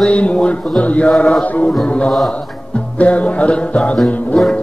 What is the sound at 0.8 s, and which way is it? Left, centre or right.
Music, centre.